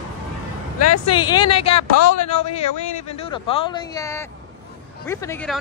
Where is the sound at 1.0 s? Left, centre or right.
Centre.